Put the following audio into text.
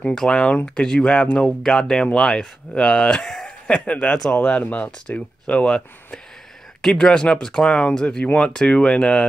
clown, because you have no goddamn life. That's all that amounts to. So keep dressing up as clowns if you want to, and